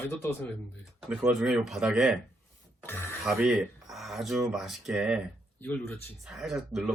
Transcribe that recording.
많이 떴다고 생각했는데. 근데 그 와중에 요 바닥에 밥이 아주 맛있게 이걸 노렸지. 살짝 눌러.